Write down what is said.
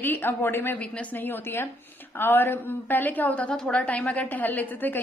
Body में weakness नहीं होती है। और पहले क्या होता था, थोड़ा टाइम अगर टहल लेते थे।